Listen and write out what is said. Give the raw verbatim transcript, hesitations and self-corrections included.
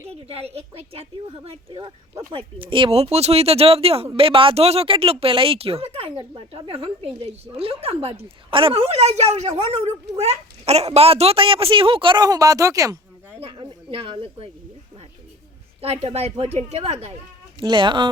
કીધું તારે એક વાર ચા પીવો, હવાર પીવો, બપોર પીવો. એ હું પૂછું એ તો જવાબ દ્યો. બે બાંધો છો કેટલું પેલા એ કયો. અમે કાંઈ નથી બાંધતા, અમે હંપી જઈએ છીએ. અમે શું કામ બાંધી? અને- અમે હું લઈ જાઉં છે હોનું રૂપું હે? અરે બાંધો તો અહીંયા પછી શું કરો? હું બાંધો કેમ? ના, અમે ના અમે કોઈ નહીં વાત નહીં. કાં તો બાઈ ભોજન કેવા ગયા? લે હા.